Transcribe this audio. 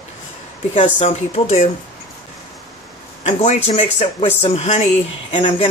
because some people do. I'm going to mix it with some honey, and I'm going